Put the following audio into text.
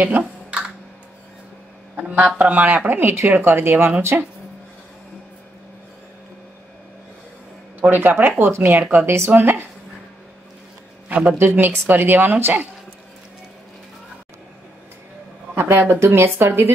એટલું. અને માપ પ્રમાણે આપણે મીઠું એડ કરી દેવાનું છે. થોડીક આપણે કોથમીર એડ કરી દઈશું અંદર. આ બધું જ મિક્સ કરી દેવાનું છે. આપણે આ બધું મેશ કરી દીધું.